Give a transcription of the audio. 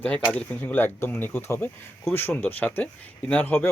দেখে কাজের ফিনিশিংগুলো একদম নিখুঁত হবে, খুবই সুন্দর। সাথে ইনার হবে।